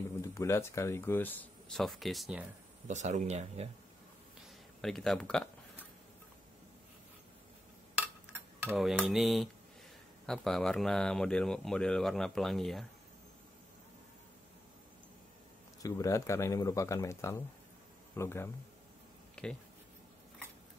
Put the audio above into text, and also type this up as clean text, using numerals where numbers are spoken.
Berbentuk bulat sekaligus soft case-nya atau sarungnya ya. Mari kita buka. Wow, yang ini apa warna model warna pelangi ya. Cukup berat karena ini merupakan metal, logam. Oke.